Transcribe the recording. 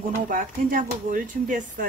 호박 된장국을 준비했어요.